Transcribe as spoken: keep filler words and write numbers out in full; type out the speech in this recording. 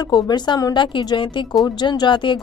को बिरसा मुंडा की जयंती को जनजातीय।